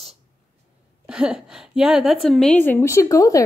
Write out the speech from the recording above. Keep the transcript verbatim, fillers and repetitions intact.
Yeah, that's amazing. We should go there.